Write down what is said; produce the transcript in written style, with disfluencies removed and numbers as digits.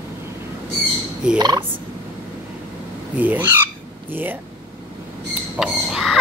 Yes. Yes. Yeah. Oh.